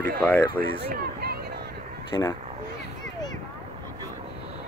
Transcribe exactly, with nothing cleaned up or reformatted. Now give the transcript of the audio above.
Be quiet, please. Tina.